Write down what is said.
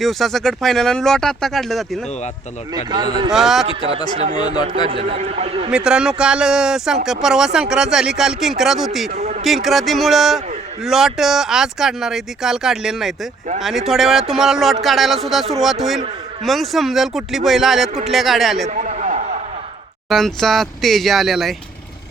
दिवसासकट final आणि lot आता काढलं जातील ना? हो, आत्ता लॉट काढले जाणार. करत असल्यामुळे लॉट काढले नाही. मित्रांनो, काल परवा संक्रांत झाली, काल किंक्रात होती. किंक्रातीमुळं लॉट आज काढणार आहे ती, काल काढलेलं नाहीत. आणि थोड्या वेळात तुम्हाला लॉट काढायला सुद्धा सुरुवात होईल, मग समजेल कुठली बैलं आल्यात, कुठल्या गाड्या आल्यात. त्यांचा तेजा आलेला आहे.